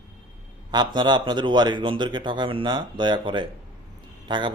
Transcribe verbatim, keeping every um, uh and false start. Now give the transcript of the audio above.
আপনারা আপনাদের ওয়ারিশগণদেরকে ঠকাবেন না দয়া করে। টাকা।